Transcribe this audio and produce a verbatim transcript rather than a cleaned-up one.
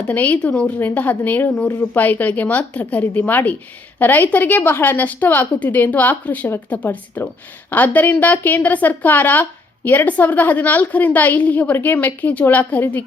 ಹದಿನೈದು ನೂರರಿಂದ ಹದಿನೇಳು ನೂರು ರೂಪಾಯಿಗಳಿಗೆ ಮಾತ್ರ ಖರೀದಿ ಮಾಡಿ ರೈತರಿಗೆ ಬಹಳ ನಷ್ಟವಾಗುತ್ತಿದೆ ಎಂದು ಆಕ್ರೋಶ ವ್ಯಕ್ತಪಡಿಸಿದರು. ಆದ್ದರಿಂದ ಕೇಂದ್ರ ಸರ್ಕಾರ ಎರಡು ಸಾವಿರದ ಹದಿನಾಲ್ಕರಿಂದ ಇಲ್ಲಿಯವರೆಗೆ ಮೆಕ್ಕೆಜೋಳ ಖರೀದಿ.